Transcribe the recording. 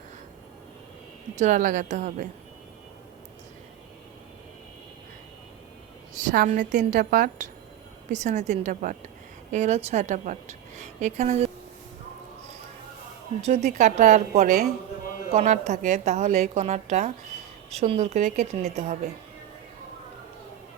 জোড়া লাগাতে হবে। সামনে তিনটা পার্ট, পিছনে তিনটা পার্ট, এ হলো ছয়টা পার্ট। এখানে যদি কাটার পরে কর্নার থাকে তাহলে কর্নারটা সুন্দর করে কেটে নিতে হবে।